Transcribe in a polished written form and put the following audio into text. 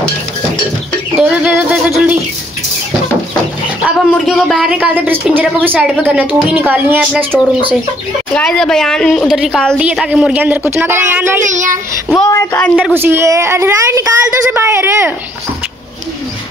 दे दो दे दो दे दो जल्दी। अब हम मुर्गियों को बाहर निकालते हैं, फिर इस पिंजरे को भी साइड पे करना है। तू भी निकालनी है अपना स्टोर रूम से। गाइस अब अयान उधर निकाल दी है ताकि मुर्गियां अंदर कुछ ना करें। अयान भाई वो एक अंदर घुसी है। अरे निकाल दो उसे बाहर।